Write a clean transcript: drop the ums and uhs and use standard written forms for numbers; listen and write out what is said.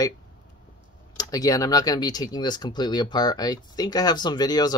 Again, I'm not going to be taking this completely apart. I think I have some videos.